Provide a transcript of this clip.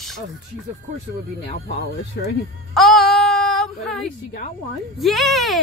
Oh, jeez, of course it would be nail polish, right? Oh, my. But at least you got one. Yeah.